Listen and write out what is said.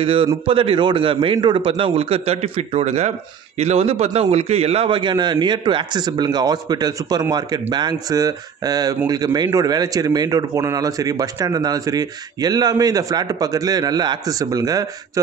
இது 30 அடி ரோடுங்க. மெயின் ரோடு பார்த்தீங்கன்னா உங்களுக்கு 30 ஃபீட் ரோடுங்க. இதில் வந்து பார்த்தீங்கன்னா உங்களுக்கு எல்லா வகையான near to ஆக்சசபிளுங்க. Hospital, super market, banks, உங்களுக்கு main road, Velachery main road போகணுன்னாலும் சரி, பஸ் ஸ்டாண்ட் இருந்தாலும் சரி, எல்லாமே இந்த ஃப்ளாட்டு பக்கத்துலேயே நல்லா ஆக்சசபிளுங்க. ஸோ.